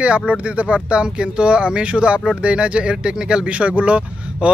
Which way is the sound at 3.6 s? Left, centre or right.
Right.